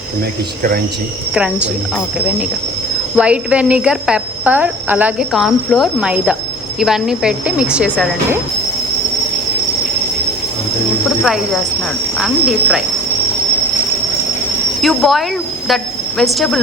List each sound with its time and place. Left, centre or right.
1.3 s cricket: centre
3.2 s cricket: centre
11.2 s cricket: centre
14.8 s a woman's voice: centre